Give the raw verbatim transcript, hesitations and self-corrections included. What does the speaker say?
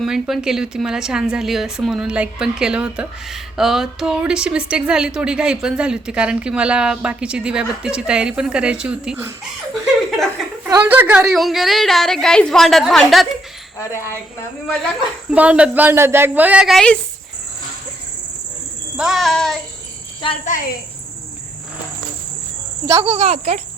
Comment पण केली होती मला छान झाली असं म्हणून, लाईक पण केलं होतं. अ, थोडीशी मिस्टेक झाली, थोडी घाई पण झाली होती, कारण की मला बाकीची दिव्याबत्तीची तयारी पण करायची होती. आमच्या घरी येऊन गेले डायरेक्ट गाईस, भांडत भांडत. अरे ऐक ना, मी मजा भांडत भांडत बघा गाईस. बाय, चालताय. दाखव का हातकड.